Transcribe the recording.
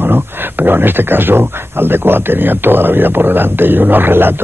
¿No? Pero en este caso Aldecoa tenía toda la vida por delante y unos relatos.